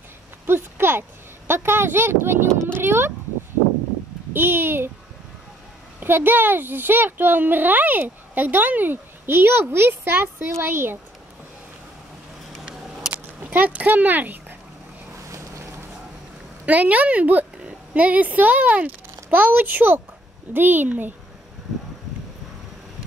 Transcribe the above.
Впускать, пока жертва не умрет. И когда жертва умирает, тогда он ее высасывает. Как комарик. На нем нарисован паучок длинный.